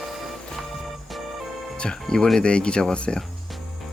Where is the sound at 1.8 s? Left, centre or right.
Centre.